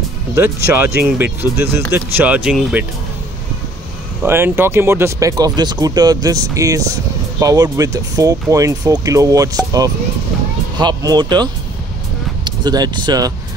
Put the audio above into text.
The charging bit. So this is the charging bit. And talking about the spec of this scooter, this is powered with 4.4 kilowatts of hub motor. So that's